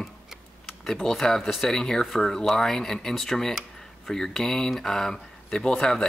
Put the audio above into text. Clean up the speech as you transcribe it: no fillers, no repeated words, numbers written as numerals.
They both have the setting here for line and instrument for your gain. They both have the